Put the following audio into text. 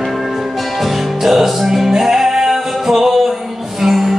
Doesn't have a point of view.